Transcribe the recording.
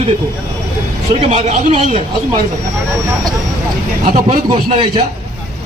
देतो. स्वर्ग मागे अजून अजून अजून मागे. आता परत घोषणा द्यायच्या.